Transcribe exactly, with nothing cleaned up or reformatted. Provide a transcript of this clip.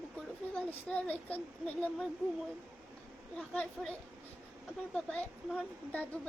বুকের উপরে বালিশটা রেখা ঘুমাইলে আমার ঘুম হয়। রাখার পরে আমার বাবা, আমার দাদু।